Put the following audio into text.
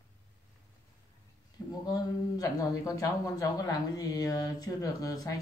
Thì bố có dặn dò gì con cháu có làm cái gì chưa được sai?